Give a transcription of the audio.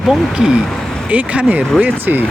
এবং কি এখানে রয়েছে।